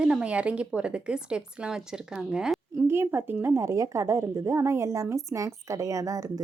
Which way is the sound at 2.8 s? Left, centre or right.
Right.